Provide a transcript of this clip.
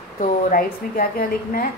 तो राइट्स में क्या क्या लिखना है?